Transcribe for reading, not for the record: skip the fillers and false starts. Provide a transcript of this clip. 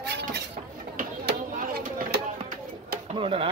கமல் வேண்டாம்.